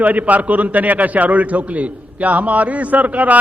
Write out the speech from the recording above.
शिवाजी पार्कवरून त्यांनी एक अशी आरोळी ठोकली की हमारी सरकार.